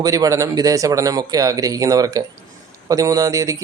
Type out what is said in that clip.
ഉപരിപഠനം, വിദേശ പഠനമൊക്കെ ആഗ്രഹിക്കുന്നവർക്ക് 13-ാം തീയതിക്ക്.